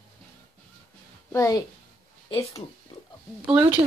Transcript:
Like, it's Bluetooth.